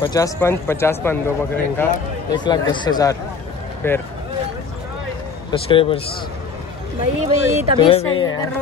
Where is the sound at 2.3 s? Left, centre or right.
Centre.